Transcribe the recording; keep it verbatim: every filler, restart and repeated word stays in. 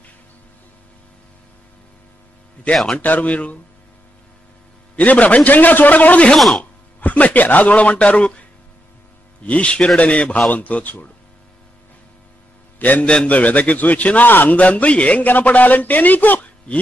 అయితే ఏమంటారు మీరు? ఇది ప్రపంచంగా చూడకూడదు ఇహ మనం. మరి ఎలా చూడమంటారు? ఈశ్వరుడనే భావంతో చూడు. ఎందెందు వెదకి చూచినా అందందు ఏం కనపడాలంటే నీకు?